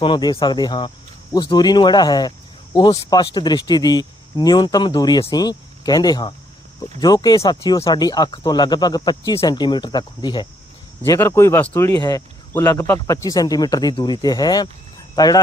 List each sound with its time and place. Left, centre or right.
0.0 s speech: centre